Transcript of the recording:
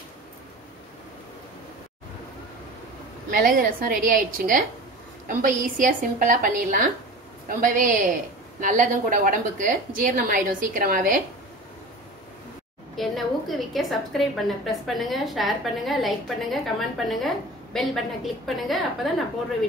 மிளகு ரசம் ரெடி ஆயிடுச்சுங்க. ரொம்ப ஈஸியாக சிம்பிளாக பண்ணிடலாம். ரொம்பவே நல்லதும் கூட உடம்புக்கு, ஜீரணம் ஆகிடும் சீக்கிரமாகவே. என்னை ஊக்குவிக்க சப்ஸ்கிரைப் பண்ண ப்ரெஸ் பண்ணுங்கள், ஷேர் பண்ணுங்கள், லைக் பண்ணுங்கள், கமெண்ட் பண்ணுங்கள், பெல் பட்டனை கிளிக் பண்ணுங்கள். அப்போ தான் நான் போடுற